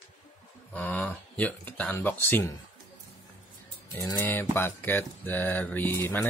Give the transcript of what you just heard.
Oh, yuk kita unboxing. Ini paket dari mana?